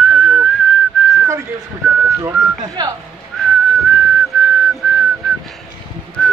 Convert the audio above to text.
Also, so kann die Gamescom gerne aufhören. Ja.